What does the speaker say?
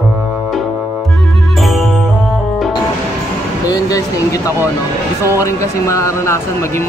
So yun guys, nainggit ako, no? Gusto ko rin kasi maranasan maging